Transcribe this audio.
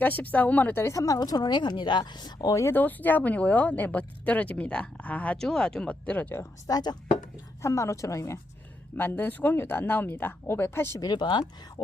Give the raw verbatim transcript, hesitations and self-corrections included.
십사 오만 원짜리 삼만 오천 원에 갑니다. 어, 얘도 수제화분이고요. 네, 멋들어집니다. 아주 아주 멋들어져요. 싸죠? 삼만 오천 원이면 만든 수공료도 안 나옵니다. 오백팔십일 번.